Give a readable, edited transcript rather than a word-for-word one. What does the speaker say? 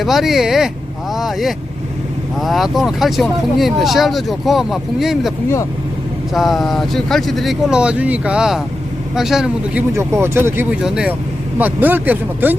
마리. 아, 예. 아, 또는 칼치 오늘 풍년입니다. 씨알도 좋고, 막 풍년입니다, 풍년. 자, 지금 칼치들이 올라와 주니까 낚시하는 분도 기분 좋고, 저도 기분이 좋네요. 막 넣을 데 없으면 막.